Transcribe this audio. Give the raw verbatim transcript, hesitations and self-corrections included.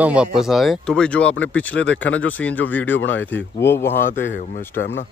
हम वापस आए तो भाई जो आपने पिछले देखा ना, जो सीन जो वीडियो बनाई थी वो वहां पे है हम इस टाइम ना।